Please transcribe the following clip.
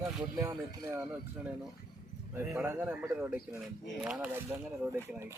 గుడ్లు ఏమైనా ఇరికినాయని వచ్చిన నేను. అది పడంగానే ఎమ్మటే రోడ్డు ఎక్కిన నేను. వాన తగ్గంగానే రోడ్డు ఎక్కిన.